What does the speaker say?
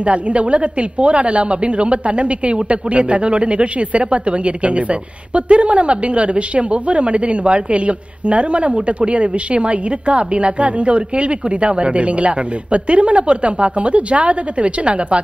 இந்த உலகத்தில் போராடலாம் அப்படின்னு ரொம்ப தன்னம்பிக்கை ஊட்டக்கூடிய தகவலோட நிகழ்ச்சியை சிறப்பா துவங்கி இருக்கீங்க சார். இப்போ திருமணம் அப்படிங்கிற ஒரு விஷயம் ஒவ்வொரு மனிதனின் வாழ்க்கையிலையும் நறுமணம் ஊட்டக்கூடிய ஒரு விஷயமா இருக்கா அப்படின்னாக்கா அங்க ஒரு கேள்விக்குறிதான் வருது இல்லைங்களா? இப்ப திருமண பொருத்தம் பார்க்கும்போது ஜாதகத்தை வச்சு நாங்க.